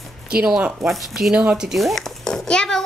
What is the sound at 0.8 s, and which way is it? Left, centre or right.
Speech, centre.